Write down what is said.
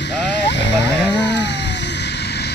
아, 잘 봤네.